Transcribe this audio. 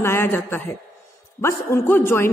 बनाया जाता है, बस उनको ज्वाइन।